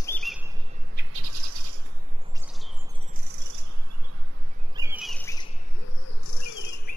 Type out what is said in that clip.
(no speech)